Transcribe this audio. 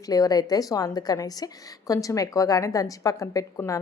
Flavour అయితే. So అందుకనేసి కొంచెం ఎక్కువగానే దంచి పక్కన పెట్టుకున్నాను.